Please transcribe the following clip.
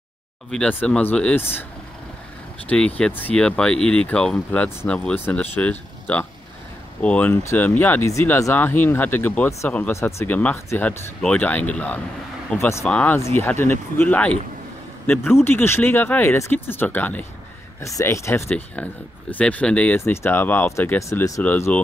Wie das immer so ist, stehe ich jetzt hier bei Edeka auf dem Platz. Na, wo ist denn das Schild? Da. Und ja, die Sila Sahin hatte Geburtstag und was hat sie gemacht? Sie hat Leute eingeladen. Und was war? Sie hatte eine Prügelei. Eine blutige Schlägerei. Das gibt es doch gar nicht. Das ist echt heftig. Also, selbst wenn der jetzt nicht da war, auf der Gästeliste oder so.